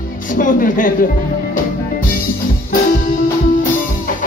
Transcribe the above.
Sumon.